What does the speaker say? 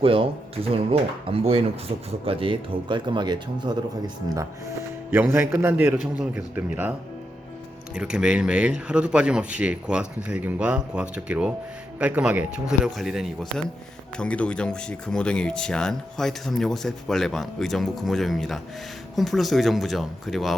고요. 두 손으로 안 보이는 구석구석까지 더욱 깔끔하게 청소하도록 하겠습니다. 영상이 끝난 뒤에도 청소는 계속됩니다. 이렇게 매일매일 하루도 빠짐없이 고압 살균과 고압세척기로 깔끔하게 청소되고 관리된 이곳은 경기도 의정부시 금호동에 위치한 화이트 365 셀프 빨래방 의정부 금호점입니다. 홈플러스 의정부점 그리고.